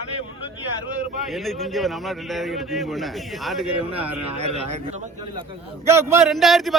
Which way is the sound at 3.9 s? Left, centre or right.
Right.